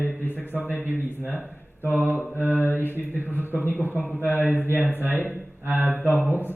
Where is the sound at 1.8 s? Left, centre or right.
Left.